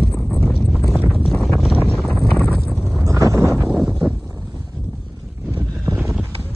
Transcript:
(no speech)